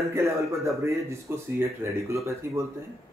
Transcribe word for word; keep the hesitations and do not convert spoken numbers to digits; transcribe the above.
के लेवल पर दब रही है, जिसको सी एट रेडिकुलोपैथी बोलते हैं।